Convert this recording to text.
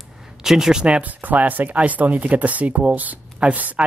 Ginger Snaps, classic. I still need to get the sequels. I